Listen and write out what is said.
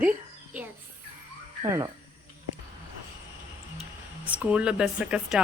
ആണോ? സ്കൂളിൽ ബസ്സൊക്കെ.